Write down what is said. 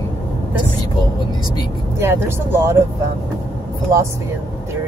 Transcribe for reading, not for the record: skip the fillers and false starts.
To people when they speak. Yeah, there's a lot of philosophy and theory.